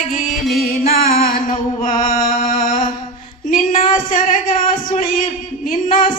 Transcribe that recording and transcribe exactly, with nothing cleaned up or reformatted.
ನೀನಾನವ್ವ, ನಿನ್ನ ಸೆರಗ ಸುಳಿ ನಿನ್ನ.